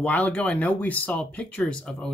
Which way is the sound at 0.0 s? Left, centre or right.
Left.